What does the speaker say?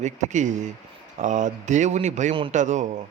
వ్యక్తికి దేవుని భయం ఉంటుందో.